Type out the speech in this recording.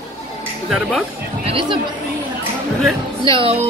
Is that a bug? That is a bug. Is it? No.